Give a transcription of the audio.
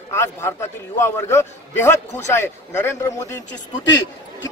आज भारतातील युवा वर्ग बेहद खुश आहे. नरेंद्र मोदींची स्तुती.